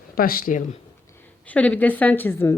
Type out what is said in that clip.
Başlayalım. Şöyle bir desen çizdim.